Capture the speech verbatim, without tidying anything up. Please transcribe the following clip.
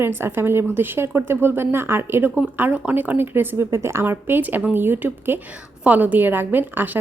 Friends আর ফ্যামিলির মধ্যে share করতে ভুলবেন না। আর এরকম আরও অনেক অনেক রেসিপি পেতে আমার পেজ এবং ইউটিউবকে ফলো দিয়ে রাখবেন। আশা।